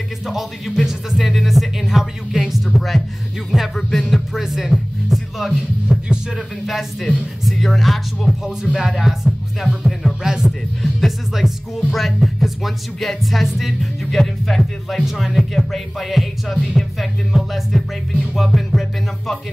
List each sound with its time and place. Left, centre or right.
0.7 s speech: centre
8.7 s music: centre
10.2 s speech: centre
10.8 s speech: centre